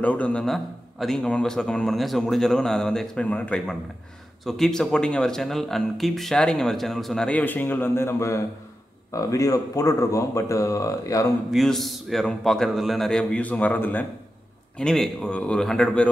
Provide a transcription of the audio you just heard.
Doubt இருந்ததுன்னா அதையும் comment பாக்ஸில் கமெண்ட் பண்ணுங்கள். ஸோ முடிஞ்ச அளவு நான் அதை வந்து எக்ஸ்பிளைன் பண்ண ட்ரை பண்ணுறேன். So keep supporting our channel and keep sharing our channel. So நிறைய விஷயங்கள் வந்து நம்ம வீடியோவில் போட்டுட்ருக்கோம். பட் யாரும் வியூஸ் யாரும் பார்க்குறதில்ல, நிறைய வியூஸும் வர்றதில்லை. எனிவே ஒரு 100 பேரோ.